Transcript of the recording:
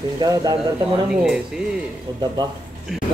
ఇంకా దాని తర్వాత మనము వద్దబ్బా.